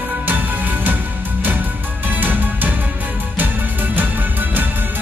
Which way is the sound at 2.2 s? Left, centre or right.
Right.